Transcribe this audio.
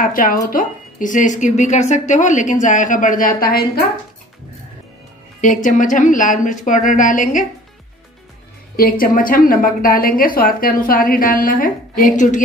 आप चाहो तो इसे स्किप भी कर सकते हो, लेकिन जायका बढ़ जाता है इनका। 1 चम्मच हम लाल मिर्च पाउडर डालेंगे। 1 चम्मच हम नमक डालेंगे, स्वाद के अनुसार ही डालना है। 1 चुटकी।